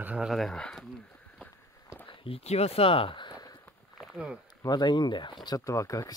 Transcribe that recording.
なかなかだよな。行きはさ、まだいいんだよ。ちょっとワクワク。